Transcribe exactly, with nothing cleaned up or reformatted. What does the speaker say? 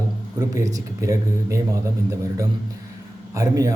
குரு பெயர்ச்சிக்கு பிறகு மே மாதம் இந்த வருடம் அருமையான.